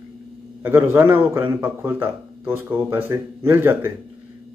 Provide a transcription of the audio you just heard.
अगर रोज़ाना वो कुरान पाक खोलता तो उसको वो पैसे मिल जाते।